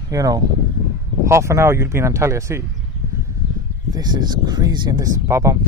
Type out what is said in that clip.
You know, half an hour you'll be in Antalya City. This is crazy, and this Babam